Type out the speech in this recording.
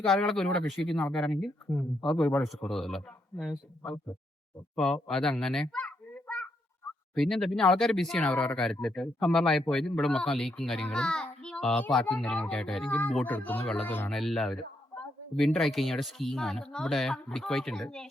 കാര്യങ്ങളൊക്കെ ഒരുപാട് അപ്രീഷിയേറ്റ് ചെയ്യുന്ന ആൾക്കാരാണെങ്കിൽ അവർക്ക് ഒരുപാട് ഇഷ്ടപ്പെടുമല്ലോ. അപ്പോൾ അതങ്ങനെ. പിന്നെന്താ, പിന്നെ ആൾക്കാർ ബിസിയാണ് അവരവരുടെ കാര്യത്തിലൊക്കെ. സമ്മറിലായി പോയാലും ഇവിടെ മൊത്തം ലേക്കും കാര്യങ്ങളും പാർക്കിങ് കാര്യങ്ങളൊക്കെ ആയിട്ടായിരിക്കും. ബോട്ട് എടുക്കുന്നു, വെള്ളത്തിലാണ് എല്ലാവരും. വിന്റർ ആയി കഴിഞ്ഞാൽ ഇവിടെ സ്കീയിങ് ആണ്. ഇവിടെ ബിഗ് വൈറ്റ് ഉണ്ട്.